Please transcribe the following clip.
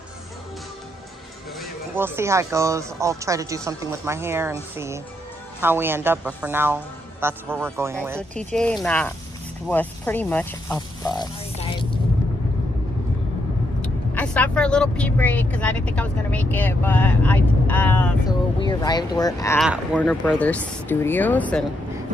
We'll see how it goes. I'll try to do something with my hair and see how we end up. But for now, that's where we're going with. So TJ Maxx was pretty much a bust. I stopped for a little pee break because I didn't think I was gonna make it, but so we arrived. We're at Warner Brothers Studios, and